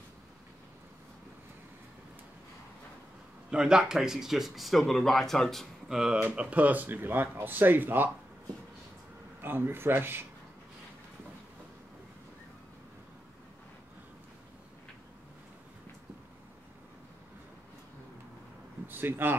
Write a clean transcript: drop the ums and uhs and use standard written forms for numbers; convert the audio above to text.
Now in that case, it's just still got to write out a person, if you like. I'll save that and refresh. See,